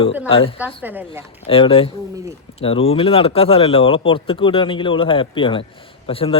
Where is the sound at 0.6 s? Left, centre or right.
Centre.